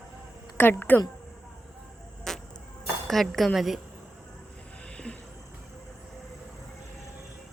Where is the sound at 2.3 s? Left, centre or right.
Centre.